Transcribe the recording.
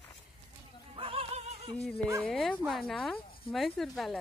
ఇదే మన మైసూర్ ప్యాలెస్.